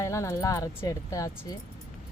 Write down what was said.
எல்லாம் நல்லா அரைச்சி எடுத்தாச்சு.